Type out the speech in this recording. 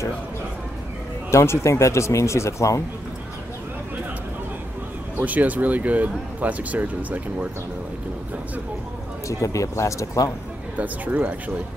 Don't you think that just means she's a clone? Or she has really good plastic surgeons that can work on her, like, you know, constantly. She could be a plastic clone. That's true, actually.